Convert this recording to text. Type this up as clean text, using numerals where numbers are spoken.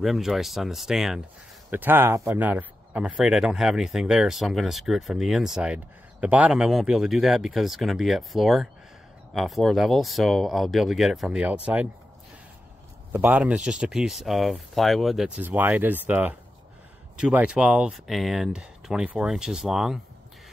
Rim joists on the stand. The top, I'm afraid I don't have anything there, so I'm going to screw it from the inside. The bottom, I won't be able to do that because it's going to be at floor level, so I'll be able to get it from the outside. The bottom is just a piece of plywood that's as wide as the 2x12 and 24 inches long.